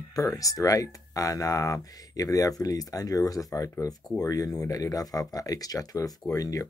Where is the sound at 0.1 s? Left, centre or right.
Left.